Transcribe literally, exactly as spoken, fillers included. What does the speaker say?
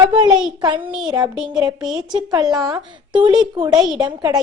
கவலை, கண்ணீர் அப்படிங்கிற பேச்சுக்கெல்லாம் துளி கூட இடம் கிடையாது.